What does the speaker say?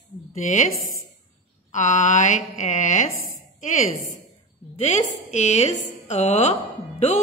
This, I-S, is. This is a door.